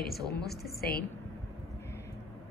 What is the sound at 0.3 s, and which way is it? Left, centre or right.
Speech, left.